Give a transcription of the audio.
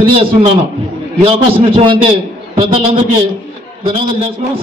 తెలియజేస్తున్నాను. ఈ అవకాశం ఇచ్చినటువంటి పెద్దలందరికీ ధన్యవాదాలు చేసుకున్నాను.